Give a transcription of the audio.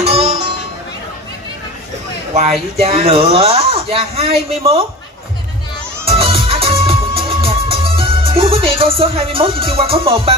Hoài với cha. Nữa. Và 21. Kính thưa quý vị, con số 21 thì chưa qua có 1 3.